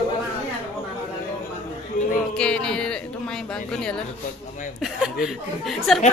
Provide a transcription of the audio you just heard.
Oke, ini rumahnya Mbak Anggun ya, Lur. Anggun.